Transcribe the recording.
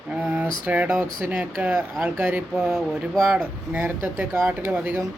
Stray ഡോഗ്സിനെയൊക്കെ ആൾക്കാരിപ്പോൾ ഒരുപാട് നേരത്തെക്കാട്ടിലും അധികം.